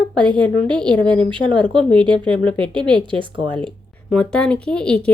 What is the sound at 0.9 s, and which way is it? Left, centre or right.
Speech, right.